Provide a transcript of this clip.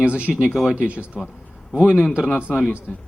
Защитников Отечества, воины-интернационалисты.